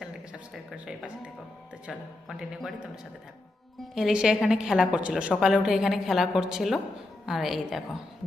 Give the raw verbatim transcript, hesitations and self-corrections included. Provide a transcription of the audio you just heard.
চ্যানেলটাকে সাবস্ক্রাইব করে সবাই পাশে থেকো। তো চলো কন্টিনিউ করি, তোমরা সাথে থাকো। এলিশা এখানে খেলা করছিল, সকালে উঠে এখানে খেলা করছিল। আর এই দেখো।